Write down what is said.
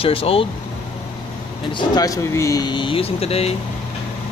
Years old, and this is the tires we'll be using today.